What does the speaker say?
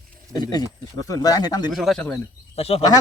এই যে, এই যে। ধরছুন ভাই, আইন টান দিন। 250 ভাই। 400।